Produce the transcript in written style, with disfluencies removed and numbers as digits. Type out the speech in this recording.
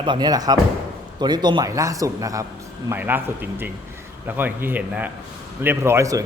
ตอนนี้แหละครับ ตัวนี้ตัวใหม่ล่าสุดนะครับ ใหม่ล่าสุดจริง ๆ แล้วก็อย่างที่เห็นนะเรียบร้อยสวย